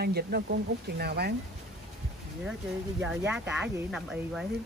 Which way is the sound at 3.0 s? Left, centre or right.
Centre.